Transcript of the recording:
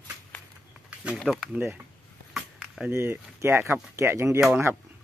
นี่ตกนี่ อันนี้แกะครับ แกะอย่างเดียวนะครับ